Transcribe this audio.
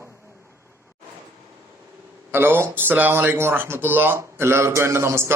Hello, അസ്സലാമു അലൈക്കും വറഹ്മത്തുള്ളാഹി. എല്ലാവർക്കും എന്റെ നമസ്കാരം.